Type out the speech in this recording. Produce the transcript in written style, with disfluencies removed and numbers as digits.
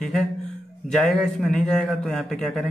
ठीक है, जाएगा इसमें नहीं जाएगा, तो यहाँ पे क्या करेंगे।